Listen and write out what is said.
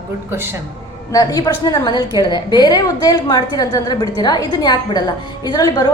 Good question. ಈ ಪ್ರಶ್ನೆ ನಾನು ಮನೇಲಿ ಕೇಳಿದೆ. ಬೇರೆ ಹುದ್ದೆಯಲ್ಲಿ ಮಾಡ್ತೀರಂತಂದ್ರೆ ಬಿಡ್ತೀರಾ, ಇದನ್ನ ಯಾಕೆ ಬಿಡಲ್ಲ? ಇದರಲ್ಲಿ ಬರುವ.